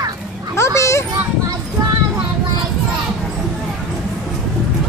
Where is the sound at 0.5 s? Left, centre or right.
Left.